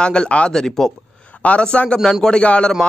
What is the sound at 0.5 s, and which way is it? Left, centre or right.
Speech, centre.